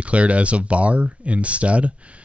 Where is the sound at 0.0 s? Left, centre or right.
Right.